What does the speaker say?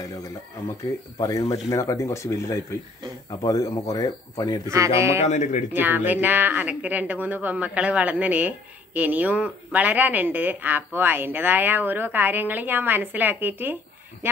ഡയലോഗെല്ലാം നമുക്ക് പറയാൻ പറ്റുന്നതിനെക്കാട്ടിയും കുറച്ച് വലുതായിപ്പോയി. അപ്പോൾ അത് നമ്മൾ കുറേ പണിയെടുത്ത് ശരിക്കും നമുക്കാണ് അതിന്റെ ക്രെഡിറ്റ്. ഞാൻ പിന്നെ അനക്ക് 2-3 പെമ്മക്കള് വളർന്നിന്, ഇനിയും വളരാനുണ്ട്. അപ്പോൾ അതിന്റെതായ ഓരോ കാര്യങ്ങൾ ഞാൻ മനസ്സിലാക്കിയിട്ട്.